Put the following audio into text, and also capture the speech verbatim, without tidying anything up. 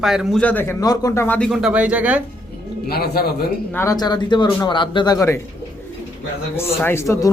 পায়ের মুজা দেখেন, নর কোনটা মাদি কোনটা ভাই এই জায়গায়? নাড়াচাড়া দেন। নাড়াচাড়া দিতে পারবো না, আমার হাত ব্যথা করে। সাইজ তো।